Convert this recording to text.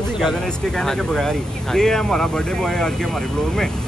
कह देना इसके कहने के बगैर ही। ये है हमारा बर्थडे बॉय आज के हमारे ब्लॉग में।